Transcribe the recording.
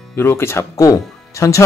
이렇게 잡고 천천히.